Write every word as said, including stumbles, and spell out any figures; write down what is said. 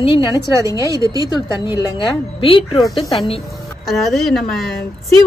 தண்ணி நினச்சிடாதீங்க, இது டீத்தூள் தண்ணி இல்லைங்க, பீட்ரூட்டு தண்ணி. அதாவது நம்ம சீ.